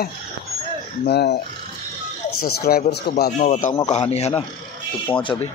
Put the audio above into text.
मैं सब्सक्राइबर्स को बाद में बताऊंगा कहानी, है ना। तो पहुंच अभी।